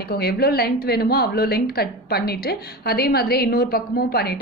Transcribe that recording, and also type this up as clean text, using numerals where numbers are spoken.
எவ்வளோ லென்த் வேணுமோ அவ்வளோ லென்த் கட் பண்ணிவிட்டு அதே மாதிரி இன்னொரு பக்கமும் பண்ணிவிட்டு.